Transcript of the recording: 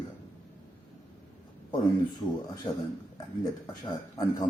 Oranın su aşağıdan, millet aşağı hani tam.